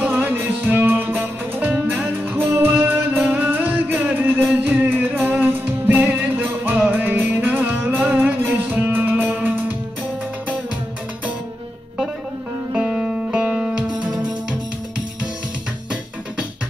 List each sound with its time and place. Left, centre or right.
0.0 s music: right
12.7 s music: centre